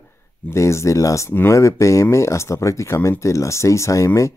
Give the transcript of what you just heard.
desde las 9 p.m. hasta prácticamente las 6 a.m.